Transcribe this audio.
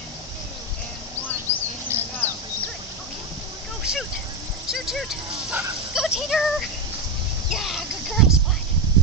2 and 1 and go. Good. Okay. Go shoot. Shoot, shoot. Go, Teeter. Yeah, good girl, Spot.